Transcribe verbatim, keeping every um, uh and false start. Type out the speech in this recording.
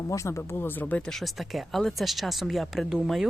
Можна би було зробити щось таке. Але це з часом я придумаю.